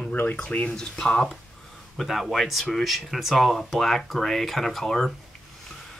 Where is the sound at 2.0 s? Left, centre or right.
Centre.